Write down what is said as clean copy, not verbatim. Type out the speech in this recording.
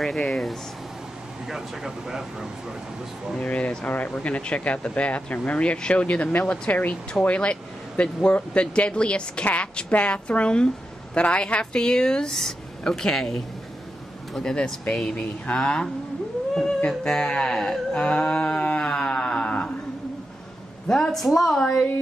It is. You gotta check out the bathroom if you want to come this far. There it is. All right, we're going to check out the bathroom. Remember I showed you the military toilet, the deadliest catch bathroom that I have to use? Okay. Look at this baby, huh? Look at that. Ah. That's life.